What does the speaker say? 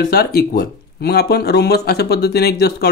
Are equal. मग आपण rhombus अशा पद्धतीने एक जस्ट.